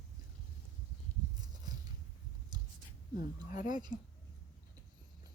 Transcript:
Гаряче.